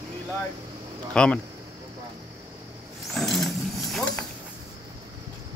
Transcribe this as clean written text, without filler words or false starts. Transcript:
Coming.